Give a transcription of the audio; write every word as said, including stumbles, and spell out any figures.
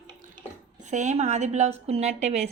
Same ఆది బ్లౌజ్కు ఉన్నట్టే వేసి.